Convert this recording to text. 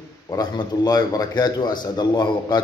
ورحمة الله وبركاته، أسعد الله أوقاتكم.